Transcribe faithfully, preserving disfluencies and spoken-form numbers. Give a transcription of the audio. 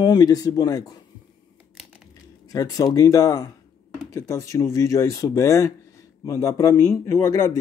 Nome desse boneco, certo? Se alguém da que tá assistindo o vídeo aí souber mandar pra mim, eu agradeço.